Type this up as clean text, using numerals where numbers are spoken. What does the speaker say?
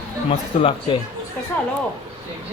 मस्त लागतंय. कसं आलो?